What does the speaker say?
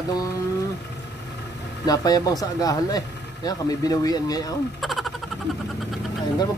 Napayabang sa agahan na eh. Kaya kami binawian ngayon. Ayun ganun.